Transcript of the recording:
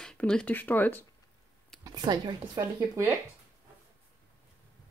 Ich bin richtig stolz. Jetzt zeige ich euch das fertige Projekt.